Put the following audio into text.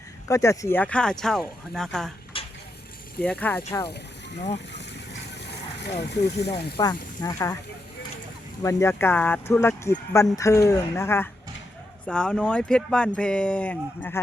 ก็จะเสียค่าเช่านะคะ เสียค่าเช่าเนาะ เราสู่พี่น้องฟังนะคะ บรรยากาศธุรกิจบันเทิงนะคะ สาวน้อยเพชรบ้านแพงนะคะ